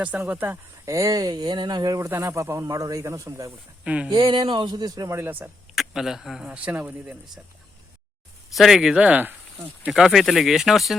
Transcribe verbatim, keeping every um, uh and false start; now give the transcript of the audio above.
ಗೊತ್ತಾ, ಏ ಏನೇನೋ ಹೇಳ್ಬಿಡ್ತಾನ ಪಾಪ ಅವ್ನು ಮಾಡೋ ರೈತನೂ ಸುಮ್ಕಾಗ್ಬಿಡ್ತಾನೆ. ಹ್ಮ್. ಏನೇನೋ ಔಷಧಿ ಸ್ಪ್ರೇ ಮಾಡಿಲ್ಲ ಸರ್. ಅಲ್ಲ ಹಾ. ಅಷ್ಟು ಚೆನ್ನಾಗಿ ಬಂದಿದೆ ನೋಡಿ ಸರ್. ಸರ್, ಈಗ ಇದು ಕಾಫಿ ಐತಲ್ಲ, ಈಗ ಎಷ್ಟನೇ ವರ್ಷದಿಂದ?